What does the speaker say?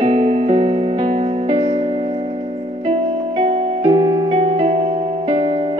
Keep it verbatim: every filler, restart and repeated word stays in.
(no speech)